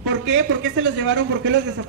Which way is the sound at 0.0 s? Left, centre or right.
Right.